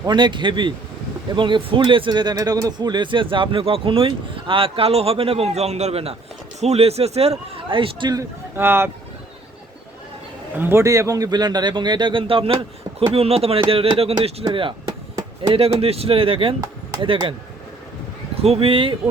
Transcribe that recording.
অনেক হেভি এবং ফুল এসএস। দেখেন, এটা কিন্তু ফুল এসএস, যা আপনি কখনোই কালো হবে না এবং জং ধরবে না। ফুল এসএসের স্টিল বডি এবং ব্লেন্ডার, এবং এটা কিন্তু আপনার খুবই উন্নত মানের। এটা কিন্তু স্টিলের, এটা কিন্তু স্টিলের। দেখেন, এই দেখেন, খুবই।